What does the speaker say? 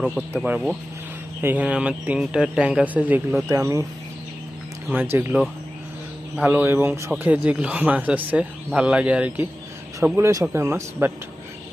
করতে পারবো। এখানে আমার তিনটা ট্যাঙ্ক আছে, যেগুলোতে আমি আমার যেগুলো ভালো এবং শখের যেগুলো মাছ আছে ভাল লাগে আর কি, সবগুলোই শখের মাছ, বাট।